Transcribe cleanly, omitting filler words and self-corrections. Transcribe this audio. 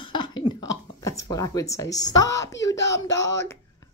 I know. That's what I would say. Stop, you dumb dog.